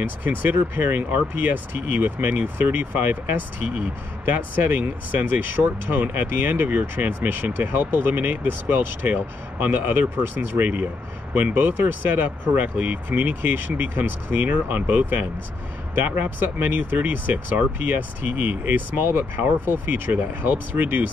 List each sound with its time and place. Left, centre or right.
0.0 s speech: right